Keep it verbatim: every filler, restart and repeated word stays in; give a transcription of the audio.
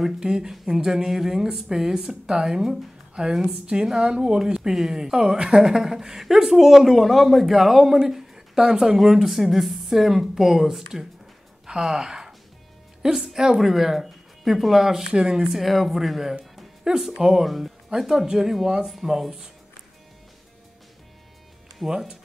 Gravity, engineering, space, time, Einstein and Holy Spirit. Oh, it's old one. Oh my god, how many times I'm going to see this same post? Ah, it's everywhere. People are sharing this everywhere. It's old. I thought Jerry was mouse. What?